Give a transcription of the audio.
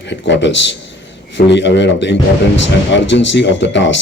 Headquarters. Fully aware of the importance and urgency of the task.